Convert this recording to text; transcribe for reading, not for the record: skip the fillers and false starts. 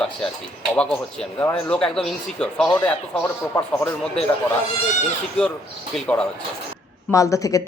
লাগছে আর কি, অবাকও হচ্ছি আমি। তার মানে লোক একদম ইনসিকিওর, শহরে, এত শহরে, প্রপার শহরের মধ্যে এটা করা, ইনসিকিওর ফিল করা হচ্ছে। মালদা থেকে।